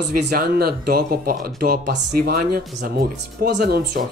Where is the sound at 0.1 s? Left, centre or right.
Right.